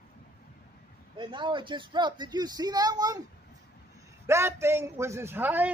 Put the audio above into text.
And now it just dropped. Did you see that one? That thing was as high